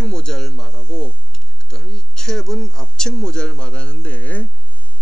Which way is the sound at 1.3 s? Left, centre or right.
Centre.